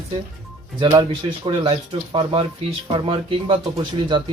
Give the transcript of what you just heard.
জেলার বিশেষ করে livestock farmer, fish farmer কিংবা তপশিলি জাতি।